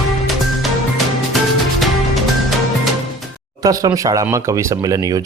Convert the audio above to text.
ભક્તાશ્રમ શાળામાં કવિ સંમેલન.